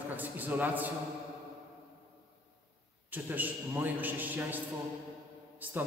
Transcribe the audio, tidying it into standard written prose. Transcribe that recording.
Z izolacją, czy też moje chrześcijaństwo stanowi